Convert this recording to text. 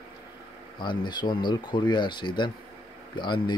Annesi onları koruyor her şeyden. Bir anne.